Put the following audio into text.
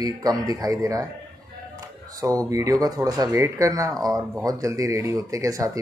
कम दिखाई दे रहा है। सो वीडियो का थोड़ा सा वेट करना और बहुत जल्दी रेडी होते के साथ ही।